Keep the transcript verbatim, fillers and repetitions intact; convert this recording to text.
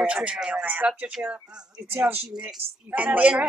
Trail map. Sculpture Trail. It tells you next. You can And then.